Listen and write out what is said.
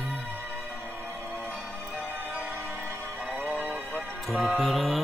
Torpera.